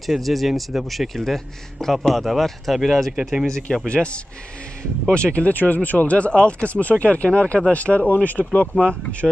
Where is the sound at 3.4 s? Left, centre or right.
Centre; by 8.4 s left.